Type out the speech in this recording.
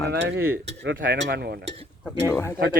อะไรพี่ รถไถน้ำมันหมดอะ เถ้าแก่